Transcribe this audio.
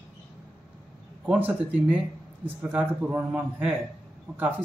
कौन सा तिथि में इस प्रकार का पूर्वानुमान है, काफ़ी।